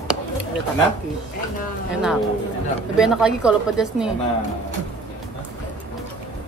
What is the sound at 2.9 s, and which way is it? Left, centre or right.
Speech, centre.